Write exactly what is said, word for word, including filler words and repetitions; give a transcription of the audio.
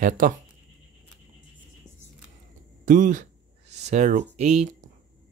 Eto. two zero eight.